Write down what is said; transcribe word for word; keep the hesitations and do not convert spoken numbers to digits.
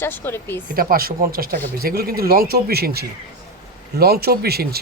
করে পিস। এটা পাঁচশো পঞ্চাশ টাকা পিস। এগুলো কিন্তু লং চব্বিশ ইঞ্চি, লং চব্বিশ ইঞ্চি।